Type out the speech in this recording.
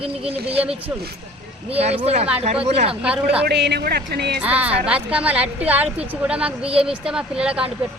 గిన్ని గిన్ని బియ్యం ఇచ్చిండు. బియ్యం ఇస్తే మేము వండుకొని తిన్నాం. కరువులో. బతుకమ్మలు అట్టి ఆడిపిచ్చి కూడా మాకు బియ్యం ఇస్తే మా పిల్లలకు వండి.